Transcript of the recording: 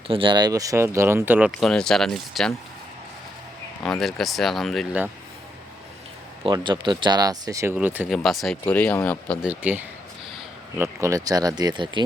তো যারা এবছর ধরন্ত লটকনের চারা নিতে চান, আমাদের কাছে আলহামদুলিল্লাহ পর্যাপ্ত চারা আছে, সেগুলো থেকে বাছাই করেই আমি আপনাদেরকে লটকনের চারা দিয়ে থাকি।